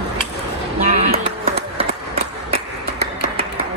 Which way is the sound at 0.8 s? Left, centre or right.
Right.